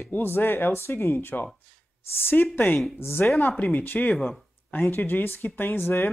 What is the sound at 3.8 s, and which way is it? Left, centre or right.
Speech, left.